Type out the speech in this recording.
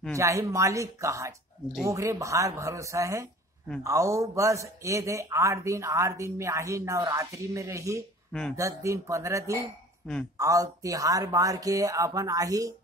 चाहे मालिक कहा, ओकरे भार भरोसा है। और बस ये दे 8 दिन, 8 दिन में आही, नवरात्रि में रही 10 दिन 15 दिन, और तिहार बार के अपन आही।